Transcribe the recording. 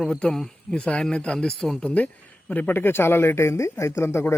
ప్రభుత్వం ఈ సాయాన్ని అయితే అందిస్తూ ఉంటుంది. మరి ఇప్పటికే చాలా లేట్ అయింది. రైతులంతా కూడా.